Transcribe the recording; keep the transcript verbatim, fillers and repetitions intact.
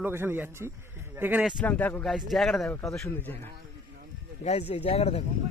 লোকেশনে যাচ্ছি। এখানে এসেছিলাম, দেখো গাইস জায়গাটা দেখো কত সুন্দর জায়গা। গাইস এই জায়গাটা দেখো।